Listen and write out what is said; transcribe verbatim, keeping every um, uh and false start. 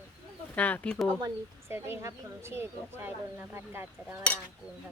อ่าพี่โพ สวัสดีครับ ผมชื่อเด็กชายรณพัฒน์กาญจนวรางกูลครับ